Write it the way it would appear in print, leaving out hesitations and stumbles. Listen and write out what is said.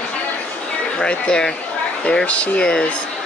Right there. There she is.